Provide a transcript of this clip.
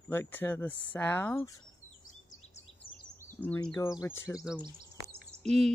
Look to the south. And we go over to the east.